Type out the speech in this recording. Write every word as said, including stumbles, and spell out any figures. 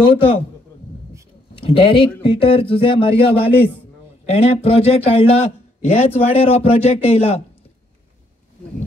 चवथो Derek Peter Jose Maria वालीस हेणे project हाडला. ह्याच वाड्यार हो प्रोजेक्ट येयला.